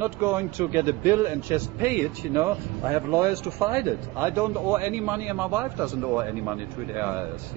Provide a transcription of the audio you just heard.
Not going to get a bill and just pay it, you know. I have lawyers to fight it. I don't owe any money and my wife doesn't owe any money to the IRS.